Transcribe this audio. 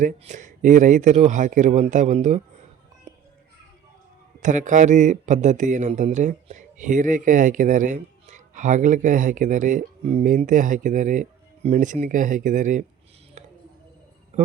ಈ ರೈತರು ಹಾಕಿರುವಂಥ ಒಂದು ತರಕಾರಿ ಪದ್ಧತಿ ಏನಂತಂದರೆ, ಹೀರೆಕಾಯಿ ಹಾಕಿದ್ದಾರೆ, ಹಾಗಲಕಾಯಿ ಹಾಕಿದ್ದಾರೆ, ಮೆಂತ್ಯ ಹಾಕಿದ್ದಾರೆ, ಮೆಣಸಿನಕಾಯಿ ಹಾಕಿದ್ದಾರೆ.